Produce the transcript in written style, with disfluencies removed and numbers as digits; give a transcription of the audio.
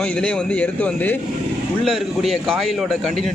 இதிலே வந்து எர்த்து வந்து உள்ளே இருக்கக்கூடிய காயிலோட கண்டினியூ.